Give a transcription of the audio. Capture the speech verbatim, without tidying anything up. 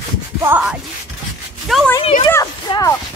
Bod. Don't let you jump. No.